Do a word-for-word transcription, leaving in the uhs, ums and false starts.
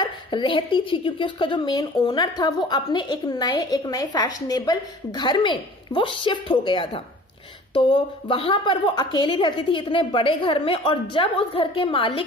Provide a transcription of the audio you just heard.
रहती थी, क्योंकि उसका जो मेन ओनर था वो अपने एक नए एक नए फैशनेबल घर में वो शिफ्ट हो गया था। तो वहां पर वो अकेली रहती थी इतने बड़े घर में। और जब उस घर के मालिक